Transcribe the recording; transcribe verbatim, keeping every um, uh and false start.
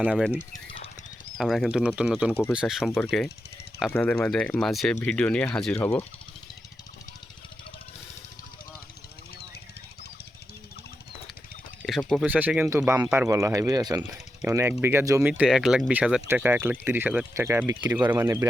জানাবেন। আমরা কিন্তু নতুন নতুন কপি চাষ সম্পর্কে আপনাদের মাঝে মাঝে ভিডিও নিয়ে হাজির হব। এসব কপি চাষে কিন্তু বাম্পার বলা হয়, বুঝেছেন? মানে এক বিঘা জমিতে এক লাখ বিশ হাজার টাকা, এক লাখ তিরিশ হাজার টাকা বিক্রি করে, মানে।